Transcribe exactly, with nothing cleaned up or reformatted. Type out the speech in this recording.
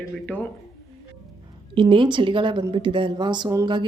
ಹೇಳ್ಬಿಟ್ಟು. ಇನ್ನೇನು ಚಳಿಗಾಲ ಬಂದುಬಿಟ್ಟಿದೆ ಅಲ್ವಾ, ಸೊ ಹಂಗಾಗಿ.